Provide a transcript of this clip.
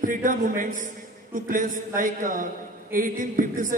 Freedom movements took place like 1857.